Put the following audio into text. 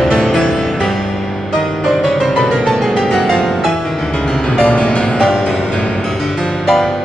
(no speech)